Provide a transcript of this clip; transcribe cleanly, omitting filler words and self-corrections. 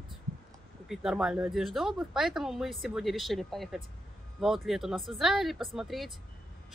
Купить нормальную одежду и обувь. Поэтому мы сегодня решили поехать в аутлет у нас в Израиле, посмотреть,